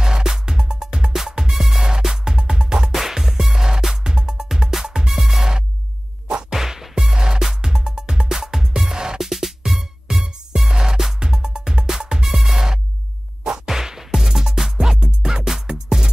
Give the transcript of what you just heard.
(no speech)